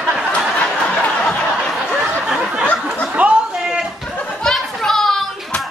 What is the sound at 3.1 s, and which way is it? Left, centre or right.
Chuckle, centre.